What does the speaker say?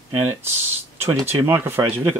And it's 22 microfarads. If you look at